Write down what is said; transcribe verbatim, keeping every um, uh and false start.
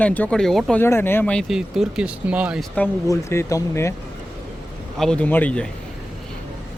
ચોકડીએ auto જડે ને એમ અહીંથી તુર્કીશમાં ઇસ્તાંબુલથી તમને આ બધું મળી જાય.